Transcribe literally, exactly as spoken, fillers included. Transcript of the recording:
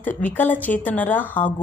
ವಿಕಲಚೇತನರ ಹಾಗೂ.